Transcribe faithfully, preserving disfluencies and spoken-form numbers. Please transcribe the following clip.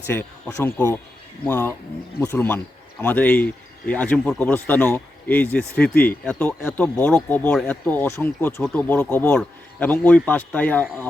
অসংখ্য মুসলমান। আমাদের এই এই আজিমপুর কবরস্থানও এই যে স্মৃতি, এত এত বড় কবর, এত অসংখ্য ছোট বড় কবর, এবং ওই পাশটাই।